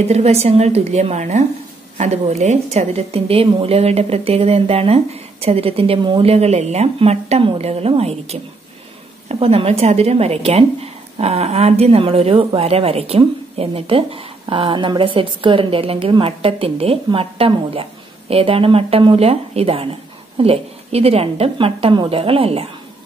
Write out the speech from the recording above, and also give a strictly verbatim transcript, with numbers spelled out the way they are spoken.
എതിർവശങ്ങൾ തുല്യമാണ്. അതുപോലെ ചതുരത്തിന്റെ മൂലകളുടെ പ്രത്യേകത എന്താണ്? ചതുരത്തിന്റെ മൂലകളെല്ലാം മട്ടമൂലകളുമായിരിക്കും. അപ്പോൾ നമ്മൾ ചതുരം വരയ്ക്കാൻ ആദ്യം നമ്മളൊരു വര വരയ്ക്കും. എന്നിട്ട് നമ്മുടെ സെറ്റ് സ്ക്വയറിന്റെ അല്ലെങ്കിൽ മട്ടത്തിന്റെ മട്ടമൂല ഏതാണ്? മട്ടമൂല ഇതാണ് അല്ലേ? ഇത് രണ്ടും മട്ടമൂലകളല്ല.